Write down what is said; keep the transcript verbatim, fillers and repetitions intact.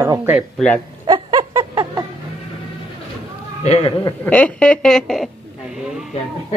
Roh kiblat.